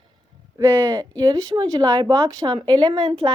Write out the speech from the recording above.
Ve yarışmacılar bu akşam Elementler.